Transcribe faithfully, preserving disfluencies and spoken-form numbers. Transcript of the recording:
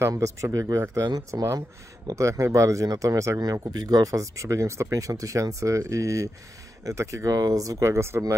Tam bez przebiegu jak ten, co mam, no to jak najbardziej. Natomiast jakbym miał kupić Golfa z przebiegiem sto pięćdziesiąt tysięcy i takiego zwykłego srebrnego,